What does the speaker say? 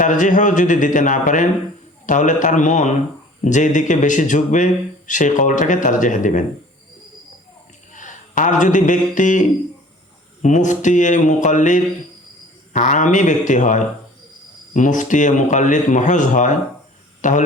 তারজিহও যদি দিতে না পারেন, তাহলে তার মন যেই দিকে বেশি ঝুঁকবে সেই কওলটাকে তারজিহ দিবেন। আর যদি ব্যক্তি মুফতি মুকাল্লিদ আমি ব্যক্তি হয়, মুফতি মুকাল্লিদ মহজ হয়, তাহলে।